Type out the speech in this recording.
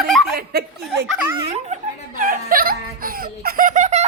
কি লেখি?